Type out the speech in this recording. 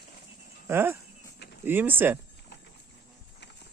He? İyi misin?